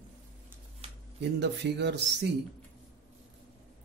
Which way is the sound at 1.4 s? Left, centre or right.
Right.